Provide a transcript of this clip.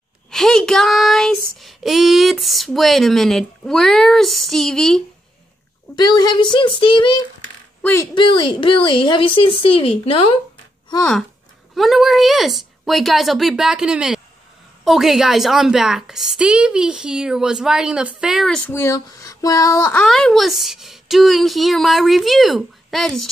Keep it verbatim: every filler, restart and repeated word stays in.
Hey guys, it's, wait a minute, where is Stevie? Billy, have you seen Stevie? Wait, Billy, Billy, have you seen Stevie? No? Huh. I wonder where he is. Wait, guys, I'll be back in a minute. Okay, guys, I'm back. Stevie here was riding the Ferris wheel while I was doing here my review. That is